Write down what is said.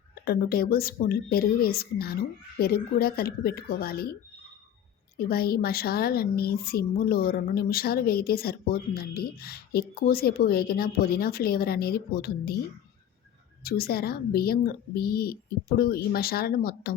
2 table స్పూన్లు పెరుగు వేసుకున్నాను. పెరుగు కూడా కలిపి పెట్టుకోవాలి. ఈ మసాలాలన్నీ సిమ్ములో 2 నిమిషాలు వేగితే సరిపోతుందండి. ఎక్కువసేపు వేగిన పుదీనా ఫ్లేవర్ అనేది పోతుంది. చూసారా, ఇప్పుడు ఈ మసాలాను మొత్తం.